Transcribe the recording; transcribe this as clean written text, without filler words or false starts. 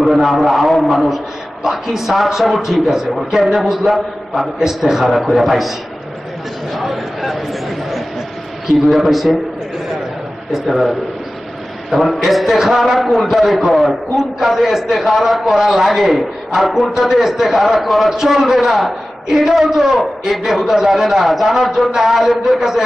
না, আমরা আওয়াম মানুষ, বাকি সাত সব ঠিক আছে। ওর কেমনে বুঝলাম? আমি ইস্তেখারা করে পাইছি। কি করে পাইছে? ইস্তেখারা। এখন ইস্তেখারা কোনটারে কয়, কোন কাজে ইস্তেখারা করা লাগে আর কোনটাতে ইস্তেখারা করা চলবে না, এটাও তো এই বেহুদা জানে না। জানার জন্য আলেমদের কাছে।